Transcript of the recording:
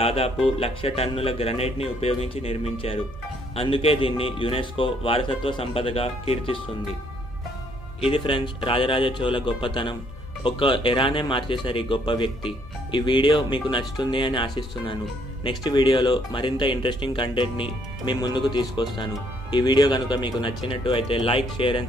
దాదాపు 1,00,000 టన్నుల గ్రనైట్ని ఉపయోగించి నిర్మించారు. అందుకే దీన్ని యునెస్కో వారసత్వ సంపదగా కీర్తిస్తుంది. ఇది ఫ్రెండ్స్ రాజరాజ చోళ గొప్పతనం. ఒక ఎరానే మార్చేశారు ఈ గొప్ప వ్యక్తి. ఈ వీడియో మీకు నచ్చుతుంది అని ఆశిస్తున్నాను. నెక్స్ట్ వీడియోలో మరింత ఇంట్రెస్టింగ్ కంటెంట్ని మీ ముందుకు తీసుకొస్తాను. ఈ వీడియో కనుక మీకు నచ్చినట్టు అయితే like, share and